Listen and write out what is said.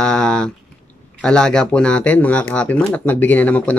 Alaga po natin mga ka-happy man at nagbigay na naman po.